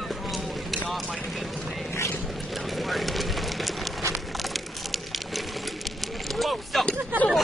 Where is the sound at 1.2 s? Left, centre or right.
Centre.